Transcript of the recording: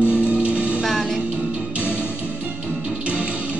Vale.